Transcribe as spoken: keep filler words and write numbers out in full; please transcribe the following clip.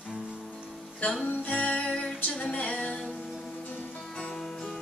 Compared to the man.